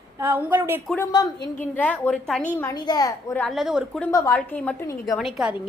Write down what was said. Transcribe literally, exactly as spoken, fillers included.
உங்களுடைய குடும்பம் என்கின்ற ஒரு தனி மனித ஒரு அல்லது ஒரு குடும்ப வாழ்க்கையை மட்டும் நீங்கள் கவனிக்காதீங்க.